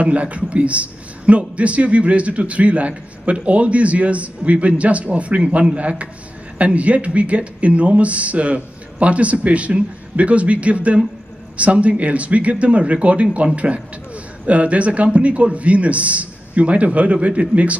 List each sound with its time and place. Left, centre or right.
0.0 s a man's voice: right